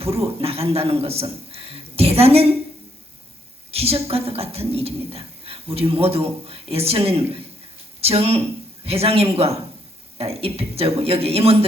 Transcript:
부르 나간다는 것은 대단한 기적과도 같은 일입니다. 우리 모두 예수님 정 회장님과 여기 임원들.